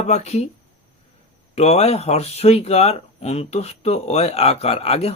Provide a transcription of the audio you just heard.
পাখি, টয় হর্ষইকার অন্তস্থ অয় আকার, আগে।